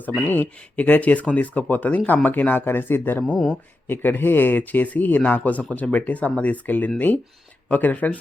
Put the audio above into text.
కోసమని ఇక్కడే చేసుకొని తీసుకుపోతుంది. ఇంకా అమ్మకి నాకు అనేసి ఇద్దరము ఇక్కడే చేసి నా కోసం కొంచెం పెట్టేసి అమ్మ తీసుకెళ్ళింది. Okay friends.